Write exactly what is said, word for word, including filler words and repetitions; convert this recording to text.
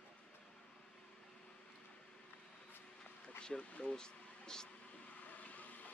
តែខ្ជិលដូរ។